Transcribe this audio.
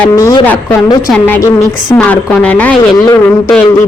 ನೀರು ಹಾಕ್ಕೊಂಡು ಚೆನ್ನಾಗಿ ಮಿಕ್ಸ್ ಮಾಡ್ಕೊಳೋಣ. ಎಲ್ಲೂ ಉಂಟೆ.